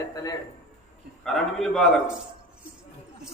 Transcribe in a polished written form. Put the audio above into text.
ఎత్తలేడు. Current bill బాధకు.